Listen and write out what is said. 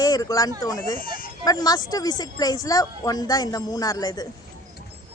இருக்கலாம்னு தோணுது. But must visit பிளேஸில் ஒன் தான் இந்த மூணாரில் இது.